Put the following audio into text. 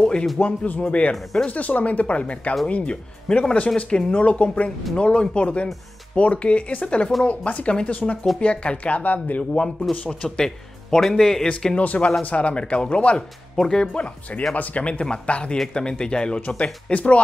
El OnePlus 9R, pero este es solamente para el mercado indio. Mi recomendación es que no lo compren, no lo importen, porque este teléfono básicamente es una copia calcada del OnePlus 8T. Por ende es que no se va a lanzar a mercado global, porque bueno, sería básicamente matar directamente ya el 8T. Es probable